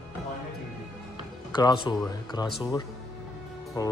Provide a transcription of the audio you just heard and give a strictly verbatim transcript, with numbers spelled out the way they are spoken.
Cross over है, cross over.